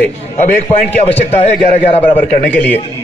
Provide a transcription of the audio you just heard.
अब एक पॉइंट की आवश्यकता है 11-11 बराबर करने के लिए।